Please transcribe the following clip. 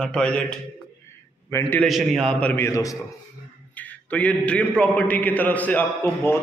Toilet, ventilation यहाँ पर भी है दोस्तों। तो ये ड्रीम प्रॉपर्टी की तरफ से आपको बहुत।